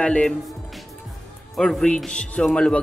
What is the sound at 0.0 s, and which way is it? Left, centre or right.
Speech, left.